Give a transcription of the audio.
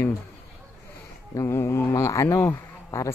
Ng mga ano, para.